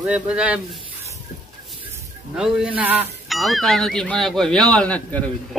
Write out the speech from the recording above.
હવે બધા નવરીના આવતા નથી, મને કોઈ વ્યવહાર નથી કરવી.